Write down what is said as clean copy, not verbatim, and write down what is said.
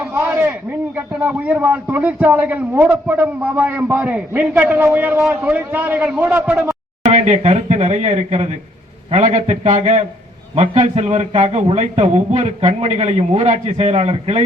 பாரு. மின் கட்டண உயர்வால் தொழிற்சாலைகள் மூடப்படும் அபாயம் பாரு. மின் கட்டண உயர்வால் தொழிற்சாலைகள் மூடப்படும். வேண்டிய கருத்து நிறைய இருக்கிறது. கழகத்திற்காக, மக்கள் செல்வருக்காக உழைத்த ஒவ்வொரு கண்மணிகளையும் ஊராட்சி செயலாளர், கிளை.